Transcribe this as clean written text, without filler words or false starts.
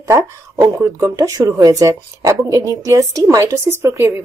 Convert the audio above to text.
তার অঙ্কুরোদ্গমটা শুরু হয়ে যায় এবং এই নিউক্লিয়াসটি মাইটোসিস প্রক্রিয়া।